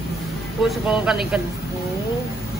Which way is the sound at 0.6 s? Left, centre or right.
Centre.